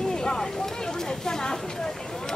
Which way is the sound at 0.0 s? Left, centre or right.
Left.